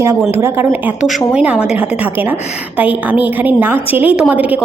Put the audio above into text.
না বন্ধুরা, কারণ এত সময় না আমাদের হাতে থাকে না, তাই আমি এখানে না চেলেই তোমাদেরকে।